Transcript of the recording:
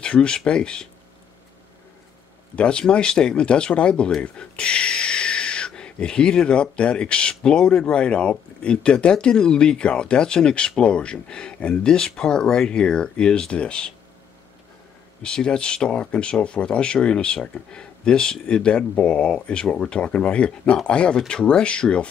Through space. That's my statement. That's what I believe. It heated up, that exploded right out. That didn't leak out. That's an explosion. And this part right here is this. You see that stalk and so forth? I'll show you in a second. That ball is what we're talking about here. Now, I have a terrestrial